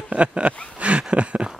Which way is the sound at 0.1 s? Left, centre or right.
Right.